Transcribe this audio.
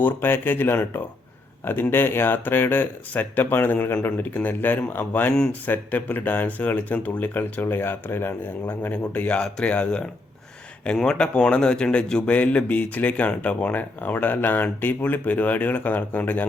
Tour പാക്കേജിലാണ് കേട്ടോ. അതിന്റെ യാത്രയുടെ സെറ്റപ്പാണ് നിങ്ങൾ കണ്ടുകൊണ്ടിരിക്കുന്നത്. എല്ലാവരും വൻ സെറ്റപ്പിൽ ഡാൻസ് കളിച്ചും തുള്ളി കളിച്ചുള്ള യാത്രയിലാണ്. ഞങ്ങളങ്ങനെ അങ്ങോട്ട് യാത്രയാകുകയാണ്. എങ്ങോട്ടാണ് പോകണമെന്ന് വെച്ചിട്ടുണ്ടെങ്കിൽ ജുബൈലിലെ ബീച്ചിലേക്കാണ് കേട്ടോ പോണേ. അവിടെ നല്ല അടിപൊളി പരിപാടികളൊക്കെ നടക്കുന്നുണ്ട്.